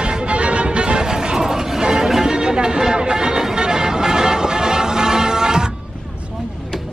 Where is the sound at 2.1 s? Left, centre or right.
Right.